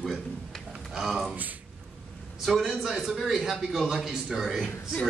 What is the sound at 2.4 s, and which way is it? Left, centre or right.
A man's voice, centre.